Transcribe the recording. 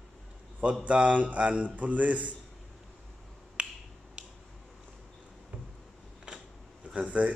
Hold down and put this. You can see.